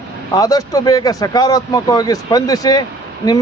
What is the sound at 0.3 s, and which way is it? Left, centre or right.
A man's voice, centre.